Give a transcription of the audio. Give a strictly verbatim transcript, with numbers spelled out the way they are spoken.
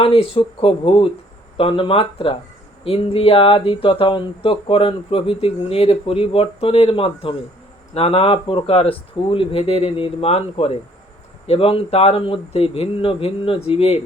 সূক্ষ্ম ভূত, তন্মাত্রা, ইন্দ্রিয়াদি তথা অন্তঃকরণ প্রভৃতি গুণের পরিবর্তনের মাধ্যমে নানা প্রকার স্থূল ভেদের নির্মাণ করেন এবং তার মধ্যে ভিন্ন ভিন্ন জীবের।